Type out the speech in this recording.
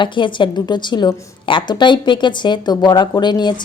খেয়েছে আর দুটো ছিল, এতটাই পেকেছে তো বড়া করে নিয়েছি।